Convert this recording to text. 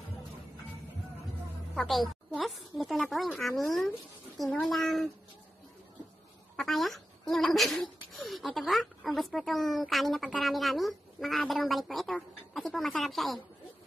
Okay. Yes, dito na po yung aming tinulang papaya. Tinulang baboy. Ito po, ubos po itong kanin na pagkarami-rami. Mga dalawang balik po ito. Kasi po masarap siya eh.